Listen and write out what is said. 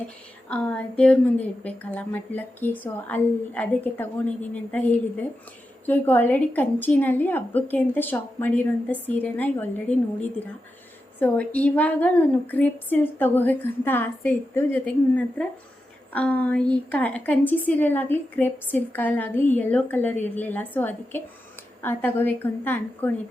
ದೇವ್ರ ಮುಂದೆ ಇಡಬೇಕಲ್ಲ ಮಡ್ಲಕ್ಕಿ, ಸೊ ಅಲ್ಲಿ ಅದಕ್ಕೆ ತಗೊಂಡಿದ್ದೀನಿ ಅಂತ ಹೇಳಿದ್ದೆ. ಸೊ ಈಗ ಆಲ್ರೆಡಿ ಕಂಚಿನಲ್ಲಿ ಹಬ್ಬಕ್ಕೆ ಅಂತ ಶಾಪ್ ಮಾಡಿರೋಂಥ ಸೀರೆನ ಈಗ ಆಲ್ರೆಡಿ ನೋಡಿದ್ದೀರಾ. ಸೊ ಇವಾಗ ನಾನು ಕ್ರೇಪ್ ಸಿಲ್ಕ್ ತೊಗೋಬೇಕಂತ ಆಸೆ ಇತ್ತು. ಜೊತೆಗೆ ನನ್ನ ಹತ್ರ ಈ ಕಂಚಿ ಸೀರೆಲಾಗಲಿ ಕ್ರೇಪ್ ಸಿಲ್ಕಲ್ಲಾಗಲಿ ಯೆಲ್ಲೋ ಕಲರ್ ಇರಲಿಲ್ಲ. ಸೊ ಅದಕ್ಕೆ ತಗೋಬೇಕು ಅಂತ ಅಂದ್ಕೊಂಡಿದ್ದೆ.